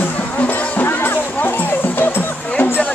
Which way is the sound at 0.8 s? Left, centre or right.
Left.